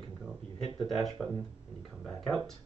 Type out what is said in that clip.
You hit the dash button and you come back out.